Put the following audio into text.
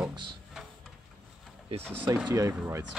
Box is the safety override.